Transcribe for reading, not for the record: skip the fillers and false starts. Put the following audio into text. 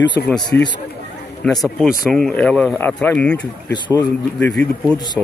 Rio São Francisco, nessa posição, ela atrai muito pessoas devido ao pôr do sol.